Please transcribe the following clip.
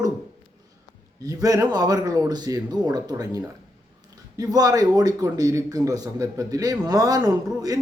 இவரும் அவர்களோடு சேர்ந்து ஓடத் தொடங்கினார். இவ்வாறே ஓடிக்கொண்டு இருக்கின்ற சந்தர்ப்பத்திலே மான் ஒன்று.